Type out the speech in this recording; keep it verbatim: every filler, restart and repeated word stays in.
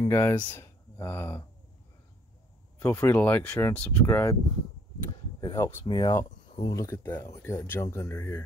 Guys, uh, feel free to like, share, and subscribe. It helps me out. Oh, look at that. We got junk under here.